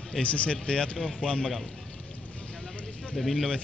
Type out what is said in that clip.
Ese es el Teatro Juan Bravo, de